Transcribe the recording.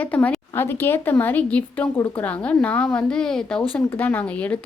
அதுக்கேற்ற மாதிரி கிஃப்ட்டும் கொடுக்குறாங்க. நான் வந்து 1000க்கு தான் நாங்கள் எடுத்தோம்.